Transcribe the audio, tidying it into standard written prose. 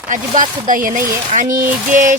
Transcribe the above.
अजिबात सुद्धा हे नाहीये. आणि जे